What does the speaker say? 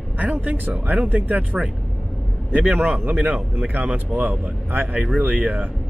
I don't think so. I don't think that's right. Maybe I'm wrong. Let me know in the comments below. But I really,